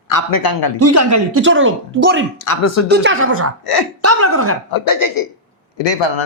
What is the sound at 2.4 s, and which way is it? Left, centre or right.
Speech, left.